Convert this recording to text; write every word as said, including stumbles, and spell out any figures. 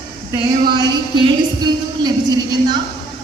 ദയവായി കെ ഡിസ്കിൽ നിന്നും ലഭിച്ചിരിക്കുന്ന.